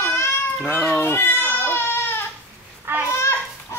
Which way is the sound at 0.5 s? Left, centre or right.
Centre.